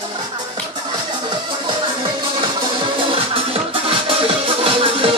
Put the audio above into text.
(no speech)